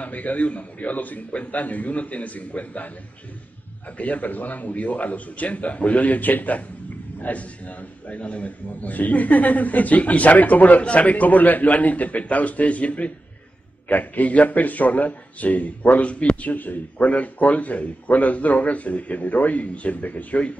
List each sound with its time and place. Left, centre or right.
0.0 s speech: left
4.0 s a man's voice: left